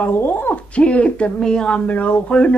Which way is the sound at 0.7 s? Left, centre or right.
Centre.